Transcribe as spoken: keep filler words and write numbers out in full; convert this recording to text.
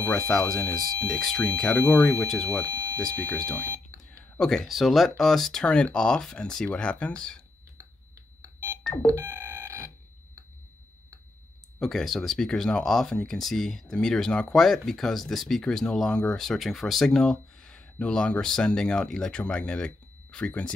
Over a thousand is in the extreme category, which is what this speaker is doing. Okay, so let us turn it off and see what happens. Okay, so the speaker is now off, and you can see the meter is now quiet because the speaker is no longer searching for a signal, no longer sending out electromagnetic frequency.